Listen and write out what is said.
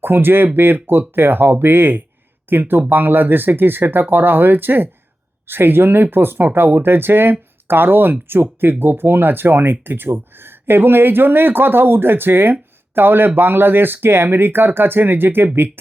খুঁজে বের করতে হবে। কিন্তু বাংলাদেশে কি সেটা করা হয়েছে? সেই জন্যই প্রশ্নটা উঠেছে, কারণ চুক্তি গোপন আছে অনেক কিছু, এবং এই জন্যই কথা উঠেছে তাহলে বাংলাদেশকে আমেরিকার কাছে নিজেকে বিক্রি।